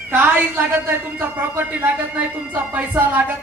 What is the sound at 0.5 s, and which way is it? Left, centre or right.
A woman's voice, right.